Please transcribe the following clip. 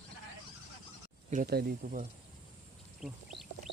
Tira tayo dito pa. Ito.